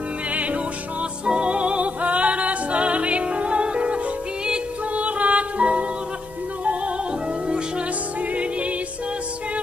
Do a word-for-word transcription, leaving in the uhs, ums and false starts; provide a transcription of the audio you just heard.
Mais nos chansons veulent se répondre et tour à tour nos bouches s'unissent sur.